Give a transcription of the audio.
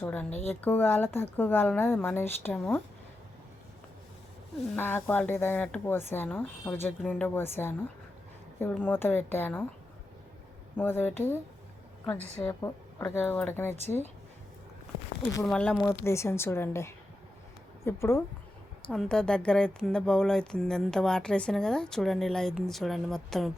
చూడండి, ఎక్కువ కావాలా తక్కువ కావాలనేది మన ఇష్టము. నా క్వాలిటీ తగినట్టు పోసాను, ఒక జగ్గు నిండా పోసాను. ఇప్పుడు మూత పెట్టాను. మూత పెట్టి కొంచెంసేపు ఉడకనిచ్చి ఇప్పుడు మళ్ళీ మూత తీసాను చూడండి. ఇప్పుడు అంతా దగ్గర అవుతుంది, బౌల్ అవుతుంది. ఎంత వాటర్ వేసాను కదా చూడండి, ఇలా అవుతుంది చూడండి మొత్తం.